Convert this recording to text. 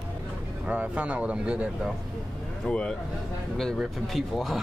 Alright, I found out what I'm good at though. What? I'm good at ripping people off.